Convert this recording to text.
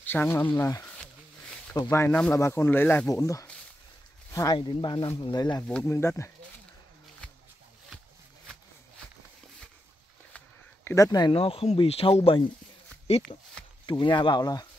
Sang năm là có vài năm là bà con lấy lại vốn thôi. 2 đến 3 năm là lấy lại vốn miếng đất này. Cái đất này nó không bị sâu bệnh, ít. Chủ nhà bảo là.